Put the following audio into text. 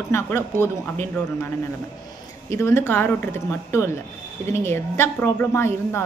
ஓட்டினா கூட போதும் அப்படின்ற ஒரு மனநிலைமை. இது வந்து கார் ஓட்டுறதுக்கு மட்டும் இல்லை, இது நீங்கள் எந்த ப்ராப்ளமாக இருந்தாலும்.